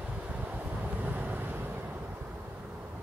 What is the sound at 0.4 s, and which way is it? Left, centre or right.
Vehicle, right.